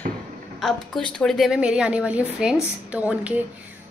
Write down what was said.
अब कुछ थोड़ी देर में मेरी आने वाली है फ्रेंड्स, तो उनके।